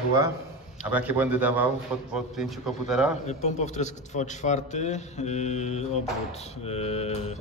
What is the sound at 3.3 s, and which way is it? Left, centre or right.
A man's voice, centre.